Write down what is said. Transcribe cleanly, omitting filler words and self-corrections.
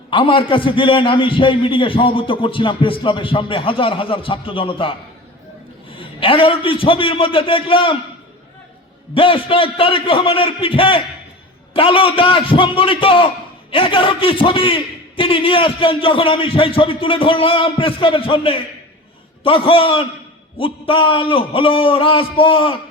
আমার কাছে দিলেন। আমি সেই মিটিংয়ে সভাপতিত্ব করছিলাম প্রেস ক্লাবের সামনে, হাজার হাজার ছাত্র জনতা। 11টি ছবির মধ্যে দেখলাম দেশনায়ক তারেক রহমানের পিঠে কালো দাগ সম্বলিত 11টি ছবি তিনি নিয়ে আসলেন। যখন আমি সেই ছবি তুলে ধরলাম প্রেস ক্লাবের সামনে, তখন উত্তাল হলো রাজপথ।